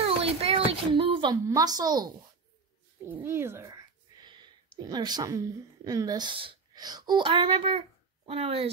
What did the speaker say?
Barely can move a muscle. Me neither. I think there's something in this. Ooh, I remember when I was